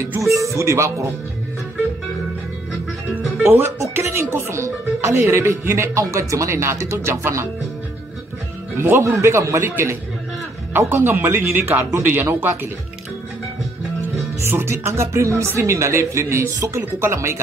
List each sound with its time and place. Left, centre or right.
0.2 s speech: right
3.9 s speech: right
8.7 s speech: right
9.7 s speech: right
11.5 s speech: right
14.4 s speech: right
16.5 s speech: right
17.0 s speech: right